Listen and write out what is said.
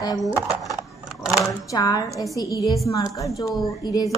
है वो, और 4 ऐसे इरेज मार्कर जो इरेज।